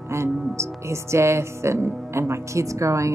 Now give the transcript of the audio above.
And his death and my kids growing.